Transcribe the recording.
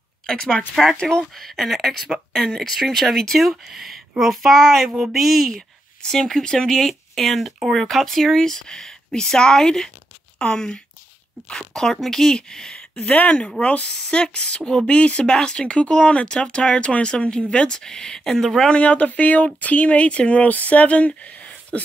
Xbox Practical and Extreme Chevy 2. Row 5 will be Sam Coop 78 and Oreo Cup Series beside Clark McKee. Then row 6 will be Sebastian Cucalon at Tough Tire 2017 Vids. And the rounding out the field, teammates in row 7. The